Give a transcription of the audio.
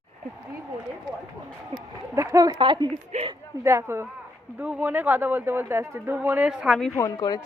দেখো গাইস, দেখো দু বোনে কথা বলতে বলতে আসছে, দু বোনের স্বামী ফোন করেছে।